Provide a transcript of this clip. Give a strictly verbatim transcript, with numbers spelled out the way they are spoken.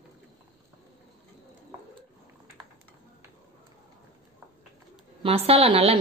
மசாலா நல்லா